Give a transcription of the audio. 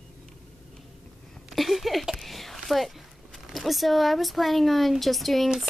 But, so I was planning on just doing